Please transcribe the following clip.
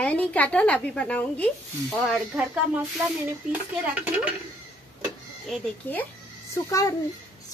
नहीं कटहल अभी बनाऊंगी और घर का मसाला मैंने पीस के रखी हूँ। ये देखिए सूखा।